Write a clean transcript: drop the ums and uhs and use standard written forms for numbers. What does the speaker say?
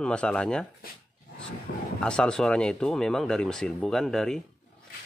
Masalahnya asal suaranya itu memang dari mesin, bukan dari.